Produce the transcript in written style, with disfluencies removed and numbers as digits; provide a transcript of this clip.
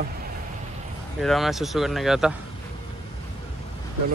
मेरा मैं सुसु करने गया था। चलो।